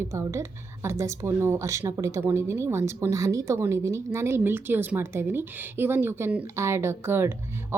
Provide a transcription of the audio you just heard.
Powder, ಅರ್ಧ spoon ಅರಿಶಿನ ಪುಡಿ ತೊಗೊಂಡಿದ್ದೀನಿ, 1 ಸ್ಪೂನ್ ಹನಿ ತೊಗೊಂಡಿದ್ದೀನಿ. ನಾನಿಲ್ಲಿ ಮಿಲ್ಕ್ ಯೂಸ್ ಮಾಡ್ತಾಯಿದ್ದೀನಿ. Even you can add curd.